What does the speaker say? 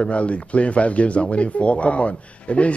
Premier League, playing 5 games and winning 4. Wow. Come on. It means